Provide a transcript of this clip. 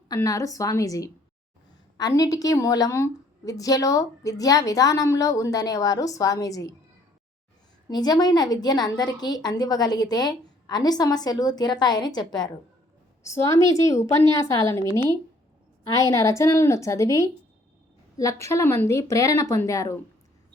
అన్నారు స్వామీజీ. అన్నిటికీ మూలం విద్యలో, విద్యా విధానంలో ఉందనేవారు స్వామీజీ. నిజమైన విద్యను అందరికీ అందివ్వగలిగితే అన్ని సమస్యలూ తీరతాయని చెప్పారు. స్వామీజీ ఉపన్యాసాలను విని, ఆయన రచనలను చదివి లక్షల మంది ప్రేరణ పొందారు.